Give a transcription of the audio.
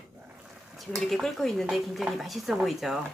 지금 이렇게 끓고 있는데 굉장히 맛있어 보이죠?